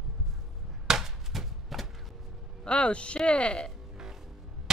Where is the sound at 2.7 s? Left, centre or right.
Left.